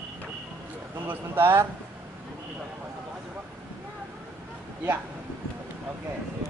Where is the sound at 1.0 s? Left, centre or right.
Right.